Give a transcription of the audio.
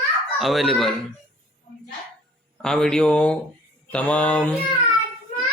Available. આ video તમામ.